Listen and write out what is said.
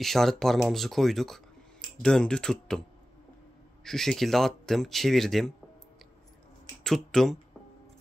İşaret parmağımızı koyduk. Döndü, tuttum. Şu şekilde attım, çevirdim. Tuttum.